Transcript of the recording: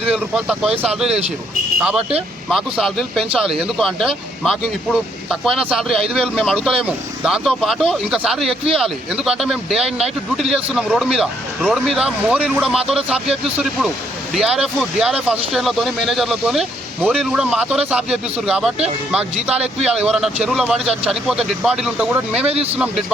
5,000 రూపాయలు తక్కువ శాలరీ చేసిర్రు. కాబట్టి మాకు శాలరీలు పెంచాలి. ఎందుకు అంటే మాకు ఇప్పుడు తక్కువైన శాలరీ 5,000 మేము అడుగుతలేము, దాంతోపాటు ఇంకా శాలరీ ఎక్కువ ఇవ్వాలి. ఎందుకంటే మేము day and night డ్యూటీలు చేస్తున్నాం రోడ్డు మీద. మోరీలు కూడా మాతోనే సాఫ్ చేపిస్తారు. ఇప్పుడు డిఆర్ఎఫ్ అసిస్టెంట్లతోని మేనేజర్లతోని మోరీలు కూడా మాతోనే సాఫ్ చేపిస్తారు. కాబట్టి మాకు జీతాలు ఎక్కువ ఇవ్వాలి. ఎవరన్నా చెరువులో పడి చనిపోతే డెడ్ బాడీలు ఉంటే కూడా మేమే తీస్తున్నాం డెడ్.